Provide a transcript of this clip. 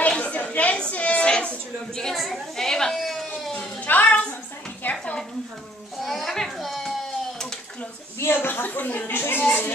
The princess. You can, Ava. Charles, careful. Come here. 미아가 갖고 있는.